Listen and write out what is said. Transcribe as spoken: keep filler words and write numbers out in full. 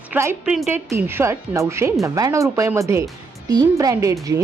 Stripe printed तीन shirt नऊशे नव्याण्णव रुपयेमध्ये, तीन ब्रँडेड जीन्स.